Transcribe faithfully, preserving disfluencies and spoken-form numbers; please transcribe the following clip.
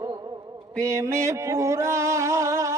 প্রেমে পুরা।